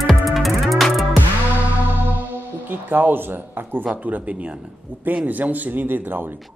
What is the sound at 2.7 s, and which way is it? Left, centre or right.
Speech, right.